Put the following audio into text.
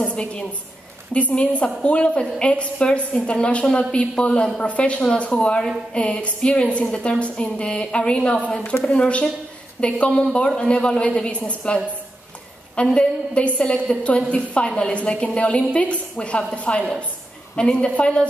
Begins. This means a pool of experts, international people and professionals who are experienced in the terms in the arena of entrepreneurship. They come on board and evaluate the business plans. And then they select the 20 finalists. Like in the Olympics, we have the finals. And in the finals,